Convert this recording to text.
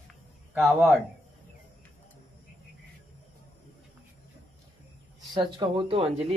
Coward. सच कहो तो अंजलि।